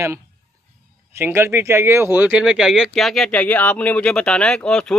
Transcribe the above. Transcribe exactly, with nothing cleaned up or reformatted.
हम single piece चाहिए, wholesale में चाहिए, क्या क्या चाहिए आपने मुझे बताना है। और।